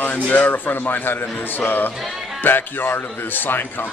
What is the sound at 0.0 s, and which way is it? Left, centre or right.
A man's voice, left.